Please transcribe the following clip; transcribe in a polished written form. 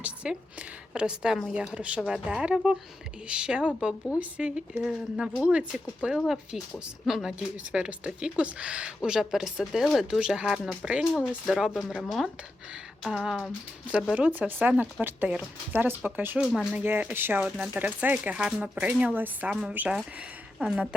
Росте моє грошове дерево. І ще у бабусі на вулиці купила фікус. Ну, надіюсь, виросте фікус. Уже пересадили, дуже гарно прийнялось, доробимо ремонт. Заберу це все на квартиру. Зараз покажу, у мене є ще одне деревце, яке гарно прийнялось саме вже на